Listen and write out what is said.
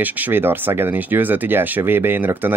És Svédország ellen is győzött, így első VB-n rögtön.